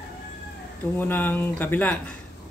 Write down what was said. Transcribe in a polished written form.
Ito munang kabila.